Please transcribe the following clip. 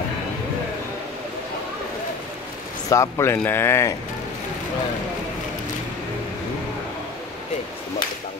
Siapa ini? Selamat petang.